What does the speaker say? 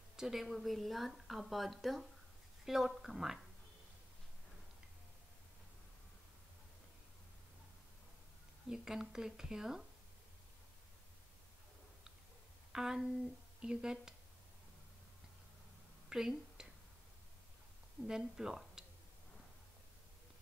Today we will learn about the plot command. You can click here and you get print, then plot.